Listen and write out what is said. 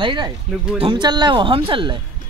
नहीं रहे, तुम चल रहे हो, हम चल रहे।